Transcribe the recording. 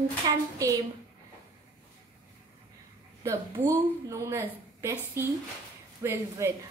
Who can tame the bull known as Bessy will win.